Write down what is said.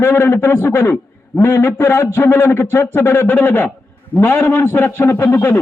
దేవుడిని తెలుసుకొని మీ నిత్య రాజ్యములోనికి చేర్చబడే బిడ్డలుగా మారు మనసు రక్షణ పొందుకొని.